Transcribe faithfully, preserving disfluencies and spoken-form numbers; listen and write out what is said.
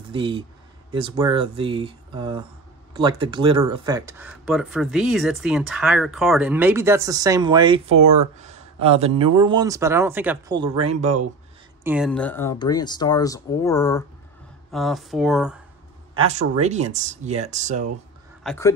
The is where the uh, like the glitter effect. But for these, it's the entire card. And maybe that's the same way for uh, the newer ones, but I don't think I've pulled a rainbow in uh, Brilliant Stars or uh, for Astral Radiance yet. So I couldn't.